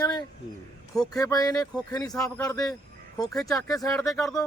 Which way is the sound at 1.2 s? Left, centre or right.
Centre.